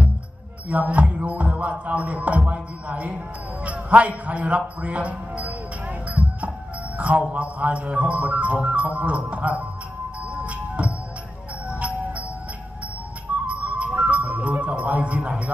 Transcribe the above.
ยังไม่รู้เลยว่าเจ้าเด็กไปไว้ที่ไหน ให้ใครรับเลี้ยง เข้ามาภายในห้องบรรทมของพระองค์ท่าน ไม่รู้จะไว้ที่ไหนครับ